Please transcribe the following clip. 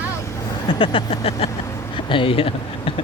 Iya.